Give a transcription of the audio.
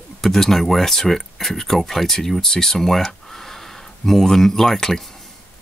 But there's no wear to it. If it was gold plated, you would see some wear, more than likely.